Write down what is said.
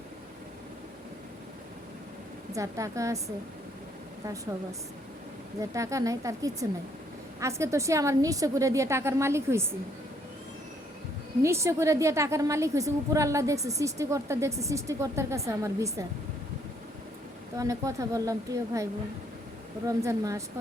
যার টাকা আছে তার সব আছে, যার টাকা নাই তার কিচ্ছু নাই। আজকে তো সে আমার নিঃস্ব করে দিয়ে টাকার মালিক হয়েছে, নিঃস্ব করে দিয়ে টাকার মালিক হয়েছে। উপর আল্লাহ দেখছে, সৃষ্টিকর্তা দেখছে, সৃষ্টিকর্তার কাছে আমার বিচার। তো অনেক কথা বললাম প্রিয় ভাই বোন, রমজান মাস।